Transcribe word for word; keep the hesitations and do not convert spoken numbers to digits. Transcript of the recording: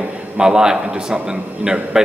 My life into something, you know,